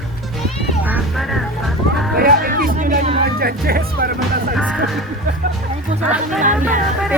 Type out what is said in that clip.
Kaya i-kiss nyo na yung mga judges para mataas ang score. Ay, po sa.